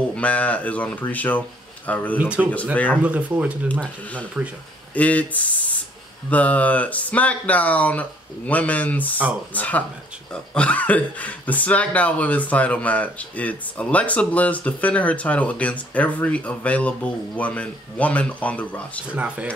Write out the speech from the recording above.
Matt is on the pre-show. I really don't think it's fair. I'm looking forward to this match. It's not a pre-show. It's the SmackDown Women's Oh, not that match. The SmackDown Women's title match. It's Alexa Bliss defending her title against every available woman on the roster. It's not fair.